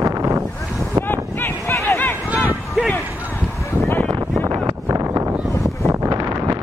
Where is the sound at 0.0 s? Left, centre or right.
Right.